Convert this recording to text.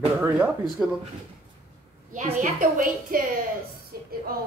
Better hurry up. He's gonna. Yeah, we have to wait to. Oh.